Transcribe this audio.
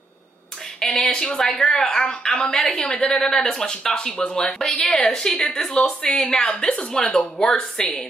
And then she was like, girl, I'm a metahuman, da da da da. That's when she thought she was one. But yeah, she did this little scene. Now, this is one of the worst scenes.